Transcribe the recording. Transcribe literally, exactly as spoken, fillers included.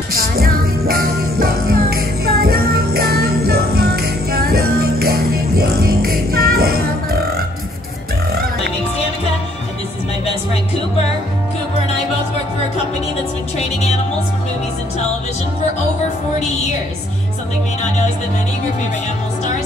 My name's Danica, and this is my best friend Cooper. Cooper and I both work for a company that's been training animals for movies and television for over forty years. Something you may not know is that many of your favorite animal stars